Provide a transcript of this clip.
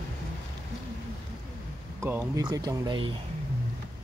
Còn không biết ở trong đây.